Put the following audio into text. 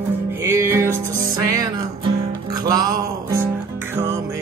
Here's to Santa Claus coming.